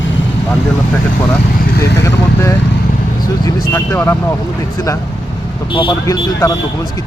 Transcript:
Bundle packet করা, কিন্তু এই প্যাকেটের মধ্যে কিছু জিনিস থাকতে পারে, আমরা এখনো দেখছি না। তো প্রপার বিল টিল তারা ডকুমেন্টস।